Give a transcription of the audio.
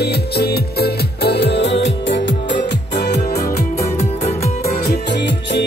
Cheep, cheep, uh-huh. Cheep, cheep, cheep.